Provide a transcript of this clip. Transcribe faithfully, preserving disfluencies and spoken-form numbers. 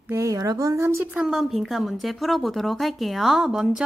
네, 여러분 삼십삼 번 빈칸 문제 풀어보도록 할게요. 먼저.